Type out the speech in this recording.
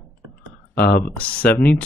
of 72.